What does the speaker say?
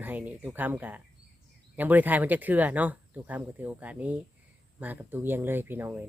ให้นี่ตู้คำกะ ยังบ่ได้ถ่ายเพิ่นจักเทื่อเนาะตู้คำก็ถือโอกาสนี้ มากับตู้เวียงเลยพี่น้องเอ้ย